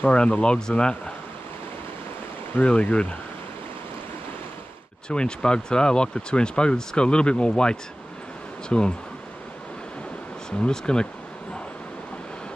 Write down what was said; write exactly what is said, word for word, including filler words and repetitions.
Right around the logs and that. Really good. The two inch bug today. I like the two inch bug. It's got a little bit more weight to them. So I'm just gonna